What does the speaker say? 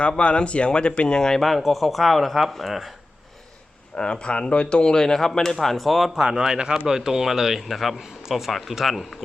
ครับว่าน้ำเสียงว่าจะเป็นยังไงบ้างก็คร่าวๆนะครับ ผ่านโดยตรงเลยนะครับ ไม่ได้ผ่านคอร์สผ่านอะไรนะครับ โดยตรงมาเลยนะครับ ก็ฝากทุกท่าน